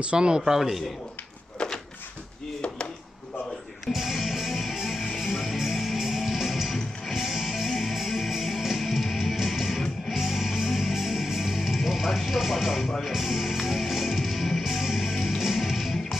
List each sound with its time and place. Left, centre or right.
0.0 s a man's voice: right
0.5 s a man's voice: centre
1.6 s a sound: left
3.8 s music: centre
12.3 s speech: centre
13.0 s music: centre